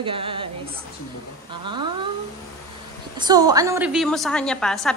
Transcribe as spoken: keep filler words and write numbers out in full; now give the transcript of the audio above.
Guys. Ah. So, anong review mo sa kanya pa? Sabi